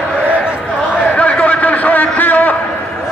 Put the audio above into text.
দেশ গড়েছেন শহীদ জিয়া।